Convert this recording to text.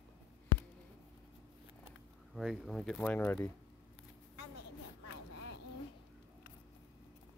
Wait, let me get mine ready. I made it my mine.